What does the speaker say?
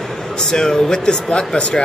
So with this Blockbuster